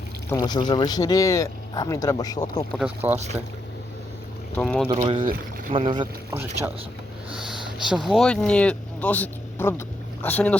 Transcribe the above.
Тому що вже вечеріє, а мені треба швидко поки скласти. Тому, друзі, в мене вже час. Сьогодні досить.